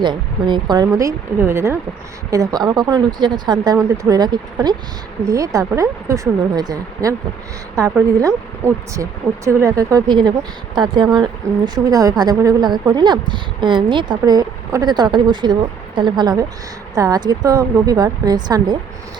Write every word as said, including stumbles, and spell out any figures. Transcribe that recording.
যায়, মানে কড়াইয়ের মধ্যেই রয়ে যায়, জানো তো। এ দেখো, আবার কখনো লুচি যখন ছান্তার মধ্যে ধরে রাখি একটুখানি দিয়ে, তারপরে খুব সুন্দর হয়ে যায়, জানো তো। তারপরে দিয়ে দিলাম উচ্ছে। উচ্ছেগুলো এক এক করে ভেজে নেবো, তাতে আমার সুবিধা হবে। ভাজা ভাজাগুলো আগে করে নিলাম, নিয়ে তারপরে ওটাতে তরকারি বসিয়ে দেবো, তাহলে ভালো হবে। তা আজকে তো রবিবার, মানে সানডে।